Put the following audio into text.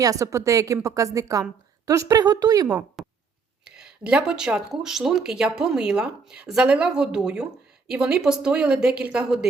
М'ясо по деяким показникам. Тож приготуємо. Для початку шлунки я помила, залила водою, і вони постояли декілька годин.